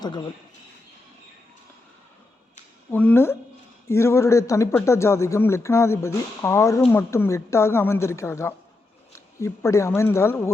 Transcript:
தகவல். 1. இருவருடைய தனிப்பட்ட ஜாதகம் லக்னாதிபதி 6 மற்றும் 8ஆக அமைந்திருக்கிறதா? இப்படி அமைந்தால்.